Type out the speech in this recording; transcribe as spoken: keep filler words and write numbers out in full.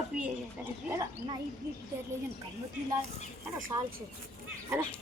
પીએ છે. હેડો, ના, ઈ પી એટલે એને ઘરમાંથી લાવે. હેડો, સાલ છે, હેડો.